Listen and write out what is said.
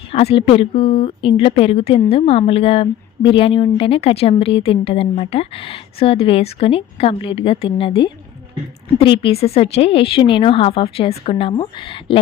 అసలు పెరుగు ఇంట్లో పెరుగు తిందు, మామూలుగా బిర్యానీ ఉంటేనే కచంబరి తింటుంది అనమాట. సో అది వేసుకొని కంప్లీట్గా తిన్నది. 3 పీసెస్ వచ్చాయి. యశ్ నేను హాఫ్ హాఫ్ చేసుకున్నాము.